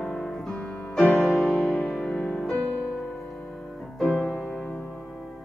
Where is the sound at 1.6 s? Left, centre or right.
Left.